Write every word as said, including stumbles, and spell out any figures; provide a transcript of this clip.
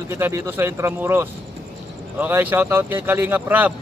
Kita dito sa Intramuros. Okay, shout out kay Kalingap Rab.